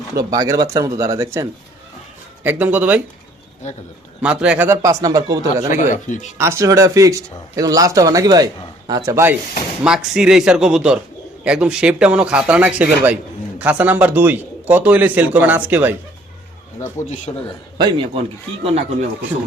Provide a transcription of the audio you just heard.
পুরো বাঘের বাচ্চার মতো দাঁড়া, দেখছেন? একদম কত ভাই? 1000 টাকা। মাত্র 1000, 5 নাম্বার কবুতর কাছে নাকি ভাই? 800 টাকা fixed। 800 টাকা ফিক্সড, একদম লাস্ট হবে নাকি ভাই? আচ্ছা ভাই, মাক্সি রেসার কবুতর, একদম শেপটা মনে হয় খাতারনাক শেপের ভাই। খাঁচা নাম্বার 2, কত হইলে সেল করবেন আজকে ভাই? এটা 2500 টাকা। ভাই মিয়া কোন কি কি কোন না কোন মিয়া?